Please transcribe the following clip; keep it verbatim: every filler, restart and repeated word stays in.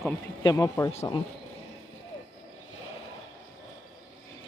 Come pick them up or something.